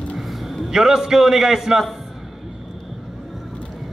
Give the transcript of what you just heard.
よろしくお願いします。